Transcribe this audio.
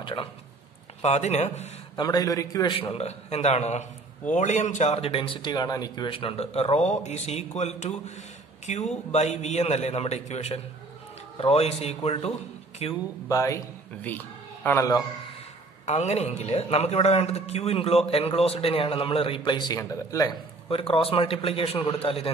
മാറ്റണം. അപ്പം അതിന് നമ്മുടെ കയ്യിലൊരു ഇക്വേഷൻ ഉണ്ട്. എന്താണ്? Volume charge density കാണാൻ ഇക്വേഷൻ ഉണ്ട്. Rho is equal to Q by V എന്നല്ലേ നമ്മുടെ equation? Rho is equal to Q by V ആണല്ലോ. അങ്ങനെയെങ്കിൽ നമുക്കിവിടെ വേണ്ടത് ക്യൂ എൻക്ലോസ്ഡിനെയാണ് നമ്മൾ റീപ്ലേസ് ചെയ്യേണ്ടത്, അല്ലേ? ഒരു ക്രോസ് മൾട്ടിപ്ലിക്കേഷൻ കൊടുത്താൽ ഇത്.